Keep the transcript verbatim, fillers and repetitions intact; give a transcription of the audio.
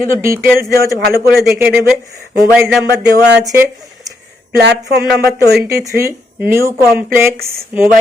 কিন্তু ডিটেলস দেওয়া আছে, ভালো করে দেখে নেবে। মোবাইল নাম্বার দেওয়া আছে। Platform number twenty three, new complex, mobile.